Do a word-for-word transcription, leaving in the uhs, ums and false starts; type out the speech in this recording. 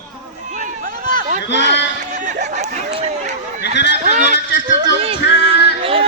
এবং এখানে একটা গোলের চেষ্টা চলছে।